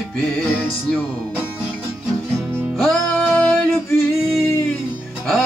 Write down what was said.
Песню о любви.